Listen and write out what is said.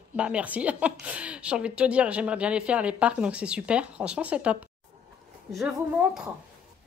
Bah merci. J'ai envie de te dire, j'aimerais bien les faire, les parcs, donc c'est super. Franchement, c'est top. Je vous montre.